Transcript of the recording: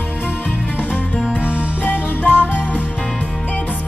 Little darling, it's